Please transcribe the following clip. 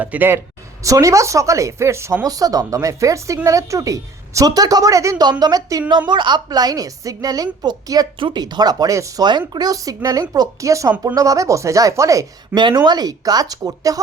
যাত্রীদের। শনিবার সকালে ফের সমস্যা দমদমে, ফের সিগন্যালের ত্রুটি। সূত্রের খবর, এদিন দমদমের 3 নম্বর আপ লাইনে সিগন্যালিং প্রক্রিয়ার ত্রুটি ধরা পড়ে। স্বয়ংক্রিয় সিগন্যালিং প্রক্রিয়া সম্পূর্ণভাবে বসে যায়, ফলে ম্যানুয়ালি কাজ করতে হয়।